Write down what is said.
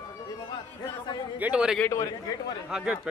Gate वर आहे, gate वर आहे, gate वर आहे. हा गेट.